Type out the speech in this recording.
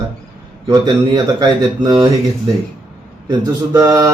किंवा त्यांनी आता काय त्यातनं हे घेतलंय, त्यांचंसुद्धा.